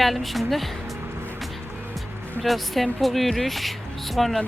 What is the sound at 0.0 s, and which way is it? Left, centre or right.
Speech, centre.